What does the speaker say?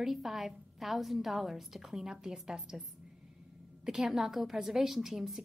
$35,000 to clean up the asbestos. The Camp Naco preservation team